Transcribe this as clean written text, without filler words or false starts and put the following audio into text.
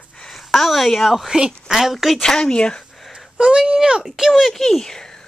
Alright, y'all. I have a great time here. Well, you know, get.